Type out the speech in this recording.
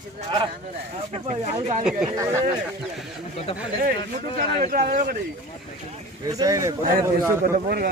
YouTube channel పెట్టాలి ఒకటి.